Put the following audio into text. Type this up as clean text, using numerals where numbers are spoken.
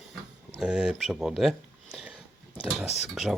Przewody. Teraz grzał.